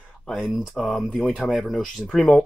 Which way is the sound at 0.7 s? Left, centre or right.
Centre.